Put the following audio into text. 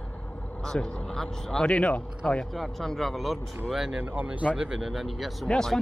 So, I didn't know. Oh yeah. I'm trying to drive a load until earning an honest living, and then you get someone like